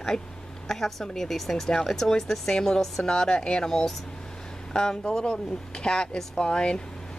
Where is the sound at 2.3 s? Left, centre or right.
Centre.